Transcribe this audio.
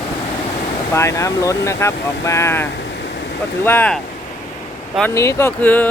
ระบายน้ำล้นนะครับออกมา ก็ถือว่า ตอนนี้ก็คือ